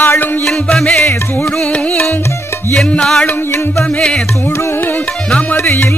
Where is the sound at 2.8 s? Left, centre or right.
Centre.